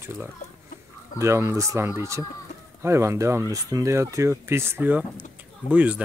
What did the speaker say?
Yatıyorlar. Devamlı ıslandığı için. Hayvan devamlı üstünde yatıyor, pisliyor. Bu yüzden.